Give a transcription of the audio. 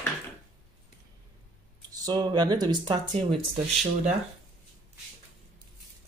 So we are going to be starting with the shoulder.